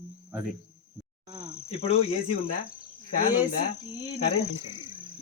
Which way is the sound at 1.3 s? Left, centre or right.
Centre.